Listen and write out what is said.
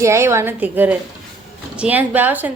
આવ્યા નથી ઘરે. જીયાંશભાઈ આવશે ને.